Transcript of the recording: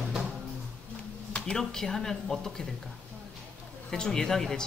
이렇게 하면 어떻게 될까? 대충 예상이 되지?